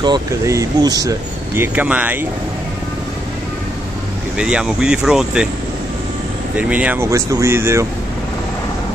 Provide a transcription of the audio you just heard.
Coq dei bus di Ekkamai che vediamo qui di fronte. Terminiamo questo video.